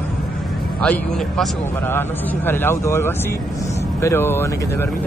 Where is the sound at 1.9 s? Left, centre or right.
Centre.